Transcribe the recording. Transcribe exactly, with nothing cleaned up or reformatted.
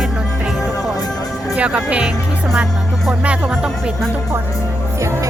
ล่นดนตรีทุกคน เกี่ยวกับเพลงคริสต์มาสนะทุกคนแม่โทรมาต้องปิดนะทุกคนเสียงเพลง